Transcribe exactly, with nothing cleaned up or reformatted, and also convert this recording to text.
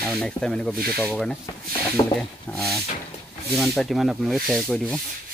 আৰু next time এনেকুৱা ভিডিঅ' পাবৰ কাৰণে আপোনালোকে যিমান পাৰে তিমান আপোনালোকে শ্বেয়াৰ কৰি দিব।